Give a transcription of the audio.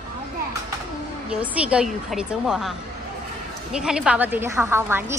又是一个愉快的周末哈！你看你爸爸对你好好嘛，你。